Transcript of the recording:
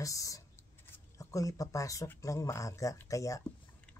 Ako'y papasok ng maaga, kaya.